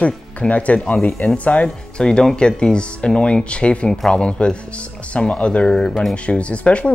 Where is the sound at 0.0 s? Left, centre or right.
Left.